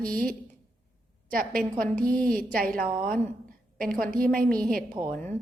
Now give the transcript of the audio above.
ธิ จะเป็นคนที่ใจร้อน เป็นคนที่ไม่มีเหตุผล